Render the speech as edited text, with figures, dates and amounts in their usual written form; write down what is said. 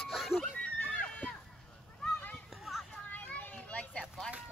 He likes that bike.